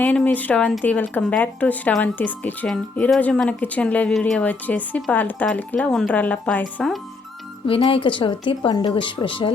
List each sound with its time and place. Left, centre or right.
0.0 s speech: centre
7.7 s speech: left